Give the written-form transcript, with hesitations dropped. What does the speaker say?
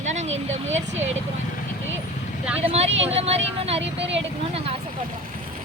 தான் நாங்கள் இந்த முயற்சியை எடுக்கிறோம் இன்னைக்கு. இது மாதிரி எங்களை மாதிரி இன்னும் நிறைய பேர் எடுக்கணும்னு நாங்கள் ஆசைப்படுறோம்.